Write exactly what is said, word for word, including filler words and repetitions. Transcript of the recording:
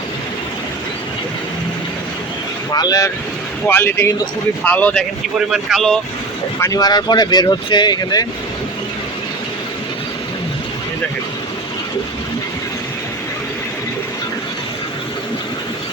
মালের কোয়ালিটি কিন্তু খুবই ভালো। দেখেন কি পরিমাণ কালো পানি মারার পরে বের হচ্ছে এখানে। এই দেখেন।